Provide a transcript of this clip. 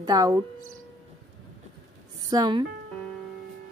Without some.